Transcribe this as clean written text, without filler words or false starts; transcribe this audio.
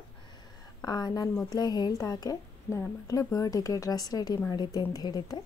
ನಾನು ಮೊದಲೇ ಹೇಳ್ದಾಗೆ ನನ್ನ ಮಗಳ ಬರ್ಡೇಗೆ ಡ್ರೆಸ್ ರೆಡಿ ಮಾಡಿದ್ದೆ ಅಂತ ಹೇಳಿದ್ದೆ.